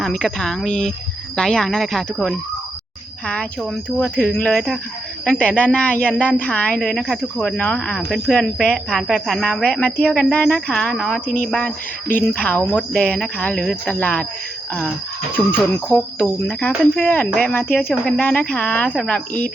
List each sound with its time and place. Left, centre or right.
0.0 s speech: centre
3.8 s speech: centre
9.0 s speech: centre; by 10.8 s left
10.9 s speech: centre
11.6 s speech: left; by 13.9 s centre
14.0 s speech: left
15.4 s speech: left; by 19.5 s centre